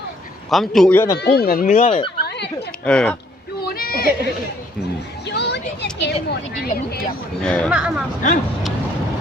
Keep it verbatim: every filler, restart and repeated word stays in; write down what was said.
ความจุเยอะนะกุ้งนะเนื้อเลย เออ อยู่นี่ อืม อยู่ที่จะเทหมด จะกินกับลูกเจี๊ยบ เออ มาเอามา